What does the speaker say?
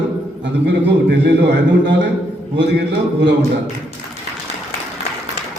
అందుకొరకు ఢిల్లీలో ఆయన ఉండాలి, భువనగిరిలో ఊర ఉండాలి.